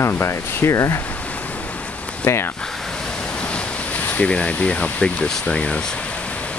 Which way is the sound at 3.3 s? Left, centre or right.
Left.